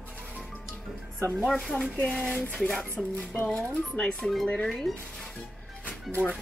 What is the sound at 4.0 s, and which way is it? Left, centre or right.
Music, centre.